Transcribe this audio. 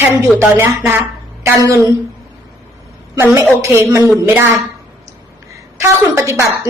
ทำอยู่ตอนเนี้ยนะการเงิน มันไม่โอเค มันหมุนไม่ได้ ถ้าคุณปฏิบัติ